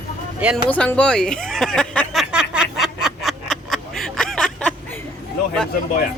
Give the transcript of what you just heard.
Yan, musang boy. No handsome boy ah.